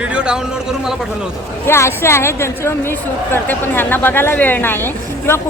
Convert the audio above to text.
Video download करून मला पाठवलं होतं. हे असे आहेत ज्यांचे मी शूट करते, पण ह्यांना बघायला वेळ नाही किंवा.